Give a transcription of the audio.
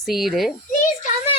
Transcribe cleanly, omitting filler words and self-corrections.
Seed.